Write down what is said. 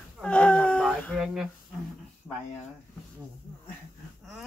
Bài của anh nè. Bài.